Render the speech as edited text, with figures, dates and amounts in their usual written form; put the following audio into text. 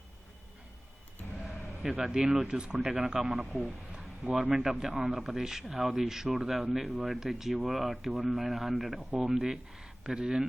ఇక దీనిలో చూసుకుంటే కనుక మనకు Government of the Andhra Pradesh have the issued the wide the GO RT 1900 home the president.